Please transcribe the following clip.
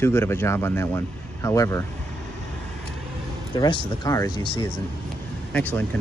Too good of a job on that one. However, the rest of the car, as you see, is in excellent condition.